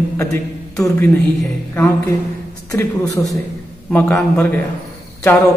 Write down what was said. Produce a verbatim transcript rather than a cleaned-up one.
अधिक दूर भी नहीं है। गांव के स्त्री पुरुषों से मकान भर गया। चारों।